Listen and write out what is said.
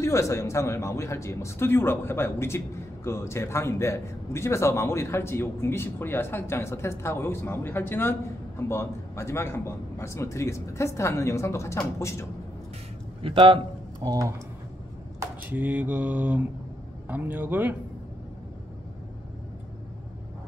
스튜디오에서 영상을 마무리할지, 뭐 스튜디오라고 해봐야 우리 집 그 제 방인데 우리 집에서 마무리를 할지, 요 군기시 코리아 사격장에서 테스트하고 여기서 마무리할지는 한번 마지막에 한번 말씀을 드리겠습니다. 테스트하는 영상도 같이 한번 보시죠. 일단 지금 압력을